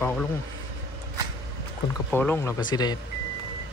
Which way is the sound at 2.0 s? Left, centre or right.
Centre.